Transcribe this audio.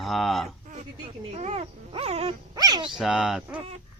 6, 7.